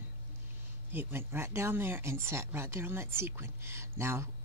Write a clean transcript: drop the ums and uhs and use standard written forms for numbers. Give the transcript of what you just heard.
It went right down there and sat right there on that sequin. Now,